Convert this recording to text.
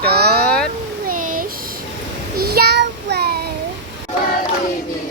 Orange, yellow.